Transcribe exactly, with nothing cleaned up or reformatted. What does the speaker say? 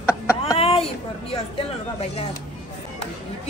Ay, por Dios, ¿quién no lo va a bailar?